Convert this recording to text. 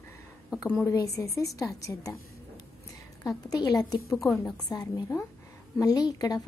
ఒక ముడి వేసేసి స్టార్ట్ చేద్దాం. కాకపోతే ఇలా తిప్పుకోండి ఒకసారి మీరు. మళ్ళీ ఇక్కడ.